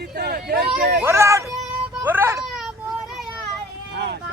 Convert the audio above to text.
Word word.